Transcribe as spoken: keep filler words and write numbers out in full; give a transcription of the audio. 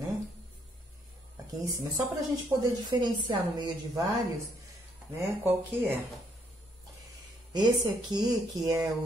Né? Aqui em cima. É só pra gente poder diferenciar no meio de vários, né, qual que é. Esse aqui, que é o